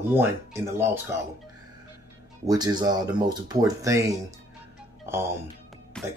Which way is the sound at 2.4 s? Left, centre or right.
Centre.